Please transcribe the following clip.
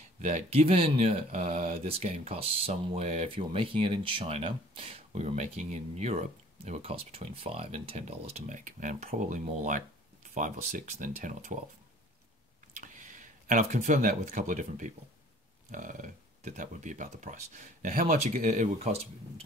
That given this game costs somewhere, if you were making it in China or you were making it in Europe, it would cost between $5 and $10 to make, and probably more like 5 or 6 than 10 or 12. And I've confirmed that with a couple of different people, that that would be about the price. Now, how much it would cost